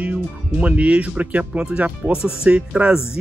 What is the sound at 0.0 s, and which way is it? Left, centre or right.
Speech, right.